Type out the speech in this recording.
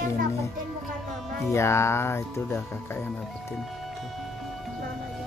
Ini. Dapetin bukan mama. Iya, itu udah kakak yang dapetin. Mamanya.